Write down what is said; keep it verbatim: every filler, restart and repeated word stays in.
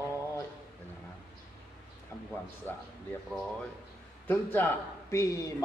อยเป็นอย่างนั้น ทำความสะอาดเรียบร้อย ถึงจะปี